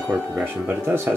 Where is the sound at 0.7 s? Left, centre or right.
Right.